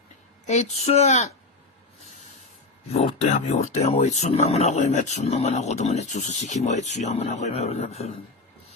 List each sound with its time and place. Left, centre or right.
0.4 s speech: left
2.9 s speech: left